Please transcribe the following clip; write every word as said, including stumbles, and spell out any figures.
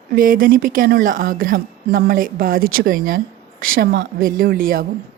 വേദനിപ്പിക്കാനുള്ള ആഗ്രഹം നമ്മളെ ബാധിച്ചു കഴിഞ്ഞാൽ ക്ഷമ വെല്ലുവിളിയാകും.